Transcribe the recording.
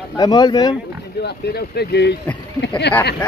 É mole mesmo? O que deu a feira é o freguês.